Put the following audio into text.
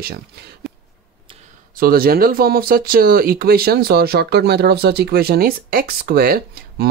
So the general form of such equations or shortcut method of such equation is x square.